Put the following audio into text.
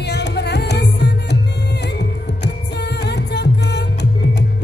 Yang rasane.